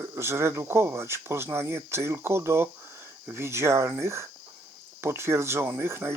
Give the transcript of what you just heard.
Zredukować poznanie tylko do widzialnych, potwierdzonych.